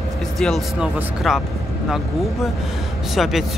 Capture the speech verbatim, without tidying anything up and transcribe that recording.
Сделал снова скраб на губы. Все опять.